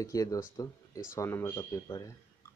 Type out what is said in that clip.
देखिए दोस्तों, ये 100 नंबर का पेपर है।